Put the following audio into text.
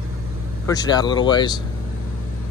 Push it out a little ways.